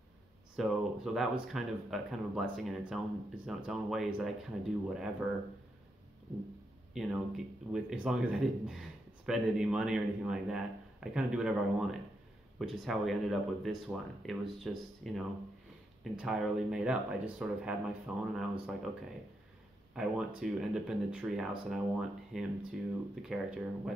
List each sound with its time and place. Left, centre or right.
0.6 s speech: centre
6.9 s speech: centre
19.9 s speech: centre